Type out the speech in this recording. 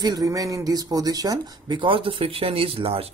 Will remain in this position because the friction is large.